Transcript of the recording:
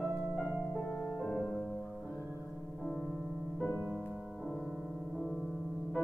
(no speech)